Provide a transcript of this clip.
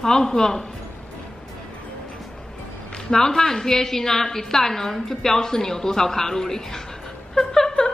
好好吃哦。然后它很贴心啊，一袋呢就标示你有多少卡路里。